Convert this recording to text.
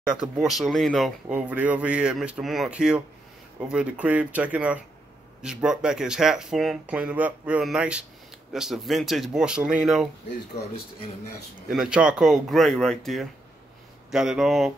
Got the Borsalino over there, over here, Mr. Mark Hill, over at the crib, checking out. Just brought back his hat for him, cleaned it up real nice. That's the vintage Borsalino. They just call this the international. In the charcoal gray right there. Got it all.